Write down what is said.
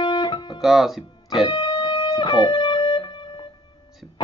แล้วก็ 17 16